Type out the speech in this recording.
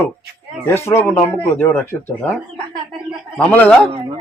యేసు ప్రభు నమ్ముకో, దేవుడు రక్షిస్తాడా? నమ్మలేదా?